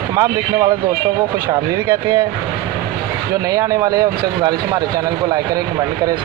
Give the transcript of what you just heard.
तमाम देखने वाले दोस्तों को खुश आमदीद कहते हैं। जो नए आने वाले हैं उनसे गुजारिश, हमारे चैनल को लाइक करें, कमेंट करें।